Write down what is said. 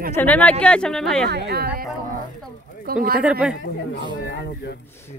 Chemnai ma kya, chemnai ma ya. Con quitate pues.